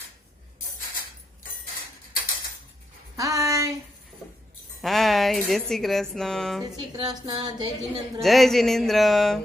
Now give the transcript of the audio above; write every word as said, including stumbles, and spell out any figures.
હાય. હાય, જય શ્રી કૃષ્ણ. જય શ્રી કૃષ્ણ, જય જિનેન્દ્ર. જય જિનેન્દ્ર.